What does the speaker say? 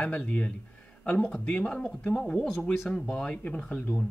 العمل ديالي. المقدمة was written by ابن خلدون.